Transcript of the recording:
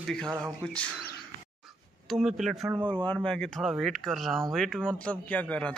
दिखा रहा हूँ कुछ। तो मैं प्लेटफॉर्म नंबर 1 में आके थोड़ा वेट कर रहा हूँ। वेट मतलब क्या कर रहा था।